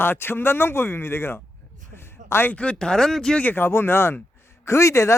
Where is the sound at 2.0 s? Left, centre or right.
Left.